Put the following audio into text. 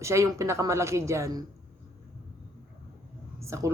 Siya yung pinakamalaki dyan. Sa